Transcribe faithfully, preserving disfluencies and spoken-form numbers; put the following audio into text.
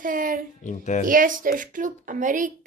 Inter. Jest też Klub America.